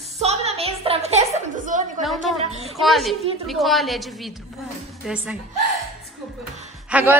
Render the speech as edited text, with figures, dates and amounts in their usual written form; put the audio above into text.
Sobe na mesa, atravessa do zona, Não, não, Nicole, Nicole, é de vidro. Para. Desce aí. Desculpa. Agora.